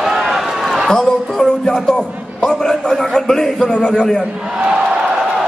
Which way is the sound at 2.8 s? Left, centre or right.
Centre.